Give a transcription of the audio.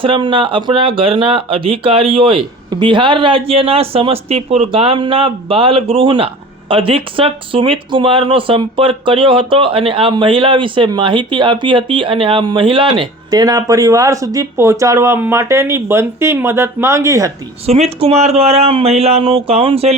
આશ્રમના અપના ઘરના અધિકારીઓએ બિહાર રાજ્યના સમસ્તીપુર ગામના બાલગૃહના અધિક્ષક સુમિત કુમારનો સંપર્ક કર્યો હતો અને આ મહિલા વિશે માહિતી આપી હતી અને આ મહિલાને તેના પરિવાર સુધી પહોંચાડવા માટેની બનતી મદદ માંગી હતી. સુમિત કુમાર દ્વારા મહિલાનું કાઉન્સેલિંગ.